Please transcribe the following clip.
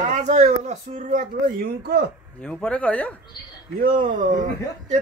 आज यो ल सुरुवात भयो हिउँको। हिउँ परेको है यो।